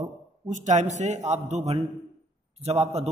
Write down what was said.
उस टाइम से आप 2 घंटे, जब आपका 2